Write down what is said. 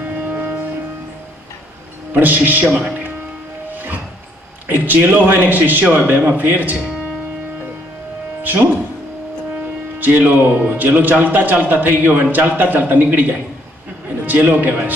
પણ શિષ્ય માટે એક ચેલો હોય ને એક શિષ્ય હોય, બેમાં ફેર છે. શું? ચેલો ચાલતા ચાલતા થઈ ગયો હોય ને ચાલતા ચાલતા નીકળી જાય એને ચેલો કહેવાય.